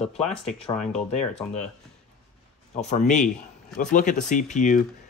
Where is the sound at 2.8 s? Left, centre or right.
Centre.